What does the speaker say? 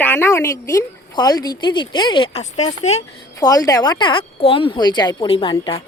টানা অনেক দিন ফল দিতে দিতে আস্তে আস্তে ফল দেওয়াটা কম হয়ে যায় পরিমাণটা।